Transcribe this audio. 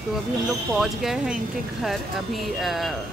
तो अभी हम लोग पहुंच गए हैं इनके घर। अभी।